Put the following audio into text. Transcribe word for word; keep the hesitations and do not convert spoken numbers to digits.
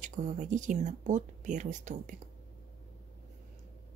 Выводить именно под первый столбик.